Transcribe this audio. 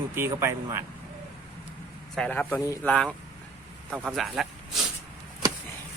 1 ปีเข้าไปมันมาด ใส่แล้วครับตัวนี้ล้าง ทำความสะอาดแล้ว